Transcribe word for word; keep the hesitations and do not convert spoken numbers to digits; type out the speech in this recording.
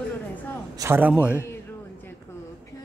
사람을 이제 그.